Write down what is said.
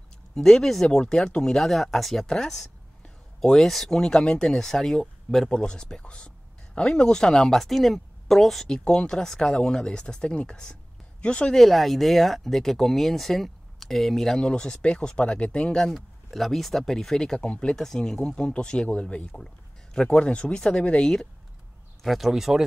¿Debes de voltear tu mirada hacia atrás o es únicamente necesario ver por los espejos? A mí me gustan ambas, tienen pros y contras cada una de estas técnicas. Yo soy de la idea de que comiencen mirando los espejos para que tengan la vista periférica completa sin ningún punto ciego del vehículo. Recuerden, su vista debe de ir retrovisores.